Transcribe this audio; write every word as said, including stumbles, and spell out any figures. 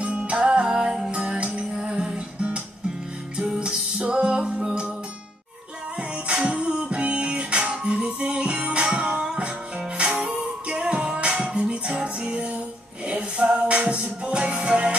I, I, I, through the sorrow, like to be everything you want. Hey girl, let me talk to you. If I was your boyfriend.